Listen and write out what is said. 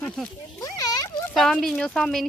Bu ne? Sen bilmiyorsan beni.